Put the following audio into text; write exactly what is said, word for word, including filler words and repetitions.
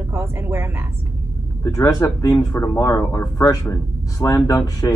Protocols and wear a mask. The dress-up themes for tomorrow are freshman, slam dunk shade.